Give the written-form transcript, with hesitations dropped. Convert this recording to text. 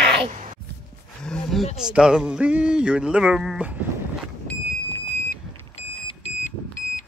Stanley, you're in Lytham.